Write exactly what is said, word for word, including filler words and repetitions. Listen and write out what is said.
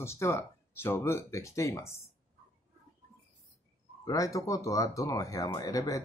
としては勝負できています。ブライトコートはどのお部屋もエレベー